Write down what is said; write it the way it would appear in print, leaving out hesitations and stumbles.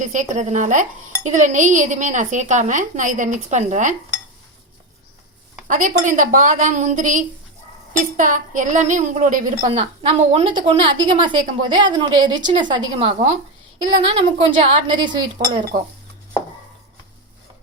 சேர்க்கறதுனால இதில் நெய் எதுவுமே நான் சேர்க்காம நான் இதை மிக்ஸ் பண்ணுறேன். அதே போல் இந்த பாதாம், முந்திரி, பிஸ்தா எல்லாமே உங்களுடைய விருப்பம்தான். நம்ம ஒன்றுத்துக்கு ஒன்று அதிகமாக சேர்க்கும் போது அதனுடைய ரிச்னஸ் அதிகமாகும். இல்லைன்னா நமக்கு கொஞ்சம் ஆர்டினரி ஸ்வீட் போல் இருக்கும்.